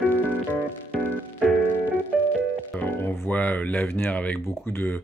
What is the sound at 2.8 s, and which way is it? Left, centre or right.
Music, left.